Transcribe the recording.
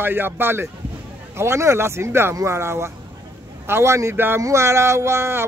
Àyà balẹ̀, àwa náà la sì ń dààmú ara wa. Àwa ní dààmú ara wa.